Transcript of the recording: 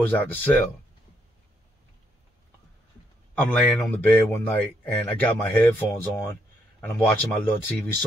Out the cell. I'm laying on the bed one night and I got my headphones on and I'm watching my little TV.